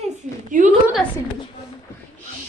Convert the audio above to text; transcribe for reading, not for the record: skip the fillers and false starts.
YouTube'u da sildik.